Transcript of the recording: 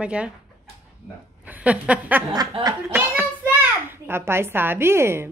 Como é que é? Não. Porque não sabe? Papai sabe?